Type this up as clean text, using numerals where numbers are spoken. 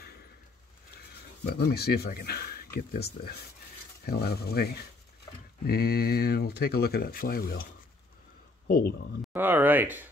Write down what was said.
But let me see if I can get this the hell out of the way. And we'll take a look at that flywheel. Hold on. All right.